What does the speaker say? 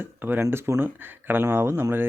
അപ്പോൾ 2 സ്പൂണ് കടലമാവും നമ്മൾ.